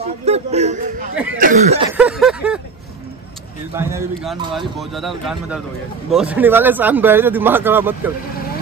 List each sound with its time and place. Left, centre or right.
0.0 s speech: centre
1.1 s speech: centre
1.4 s speech: centre
2.0 s a man's voice: centre
3.7 s a man's voice: centre